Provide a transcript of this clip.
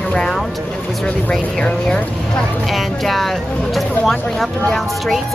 Around. It was really rainy earlier, and we've just been wandering up and down streets.